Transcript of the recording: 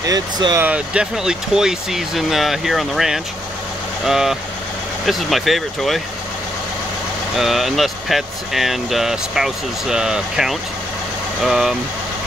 It's definitely toy season here on the ranch. This is my favorite toy, unless pets and spouses count.